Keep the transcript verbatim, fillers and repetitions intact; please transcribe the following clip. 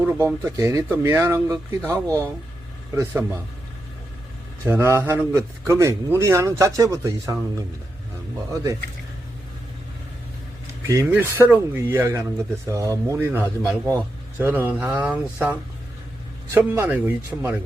물어보면 또 괜히 또 미안한 것 같기도 하고, 그래서 막 전화하는 것, 금액 문의하는 자체부터 이상한 겁니다. 아, 뭐 어디 비밀스러운 거 이야기하는 것에서 문의는 하지 말고, 저는 항상 천만 원이고 이천만 원이고.